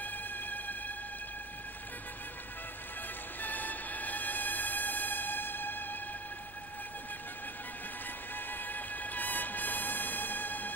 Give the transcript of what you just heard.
(no speech)